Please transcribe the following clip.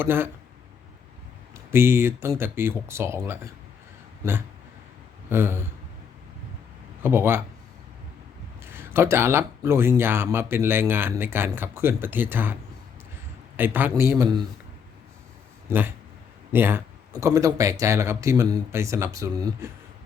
นะฮะ ปีตั้งแต่ปี62แล้ว นะ เออ เขาบอกว่า เขาจะรับโรฮิงญามาเป็นแรงงานในการขับเคลื่อนประเทศชาติ ไอ้พรรคนี้มัน นะ เนี่ยฮะก็ไม่ต้องแปลกใจหรอกครับที่มันไปสนับสนุน